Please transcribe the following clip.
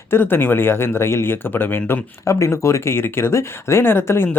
திருத்தணி வழியாக இந்த ரயில் இயக்கப்பட வேண்டும் அப்படின்னு கோரிக்கை இருக்கிறது. அதே நேரத்தில் இந்த